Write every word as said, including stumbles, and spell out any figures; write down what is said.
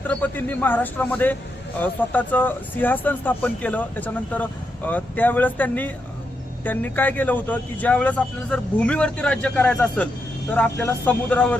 छत्रपतींनी महाराष्ट्रामध्ये अ, स्वतःचं सिंहासन स्थापन केलं. त्याच्यानंतर अ, त्यावेळेस त्यांनी त्यांनी काय केलं होतं की ज्यावेळेस आपल्याला जर भूमीवरती राज्य करायचं असेल तर आपल्याला समुद्रावर.